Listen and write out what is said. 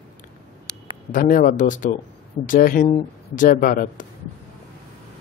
धन्यवाद दोस्तों। जय हिंद, जय भारत।